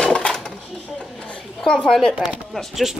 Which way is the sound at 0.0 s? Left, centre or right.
Centre.